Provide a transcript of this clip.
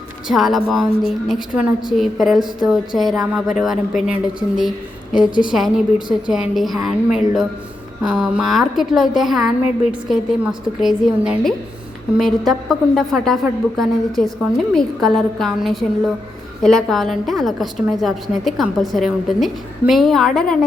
చాలా బాగుంది. Next one వచ్చి పెరల్స్తో వచ్చాయి, రామపరివారం పెండెంట్ వచ్చింది. ఇది వచ్చి షైనీ బీడ్స్ వచ్చాయండి. హ్యాండ్ మేడ్లో మార్కెట్లో అయితే హ్యాండ్ మేడ్ బీడ్స్కి అయితే మస్తు క్రేజీ ఉందండి. మీరు తప్పకుండా ఫటాఫట్ బుక్ అనేది చేసుకోండి. మీకు కలర్ కాంబినేషన్లో ఎలా కావాలంటే అలా కస్టమైజ్ ఆప్షన్ అయితే కంపల్సరీ ఉంటుంది. మీ ఆర్డర్ అనేది.